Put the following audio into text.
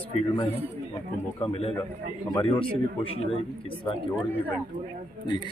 Field में हैं, उनको मौका मिलेगा। हमारी ओर से भी कोशिश रहेगी कि इस तरह की और भी इवेंट हो। जी।